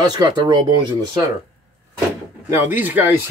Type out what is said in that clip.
That's got the raw bones in the center. Now these guys